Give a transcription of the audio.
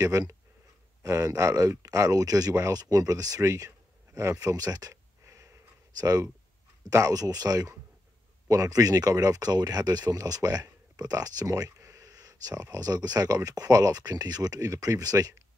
Given and Outlaw Josey Wales, Warner Brothers 3 film set. So that was also one I'd originally got rid of because I already had those films elsewhere, but that's to my sale pile. So I say I got rid of quite a lot of Clint Eastwood either previously.